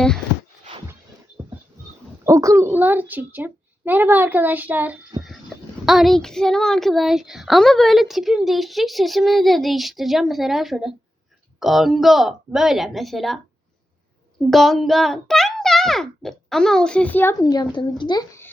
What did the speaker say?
Okullar çekeceğim. Merhaba arkadaşlar. Aleykümselam arkadaş. Ama böyle tipim değişecek. Sesimi de değiştireceğim. Mesela şöyle. Ganga. Böyle mesela. Ganga. Ganga. Ama o sesi yapmayacağım tabii ki de.